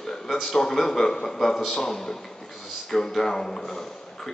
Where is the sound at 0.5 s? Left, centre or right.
Centre.